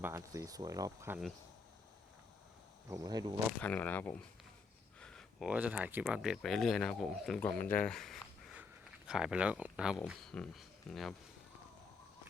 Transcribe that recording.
บาทสีสวยรอบคัน ผมให้ดูรอบคันก่อนนะครับผม ผมก็จะถ่ายคลิปอัปเดตไปเรื่อยนะครับผมจนกว่ามันจะ ขายไปแล้วนะครับผม นะครับ